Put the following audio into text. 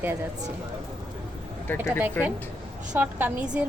দেওয়া যাচ্ছে। এটা একটা এটা দেখেন, শর্ট কামিজের।